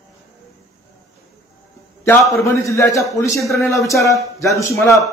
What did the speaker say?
त्या परभणी जिल्ह्याच्या पोलीस यंत्रणेला विचारा, ज्या दिवशी मला